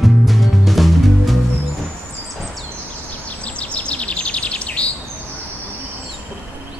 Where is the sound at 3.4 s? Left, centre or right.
Left.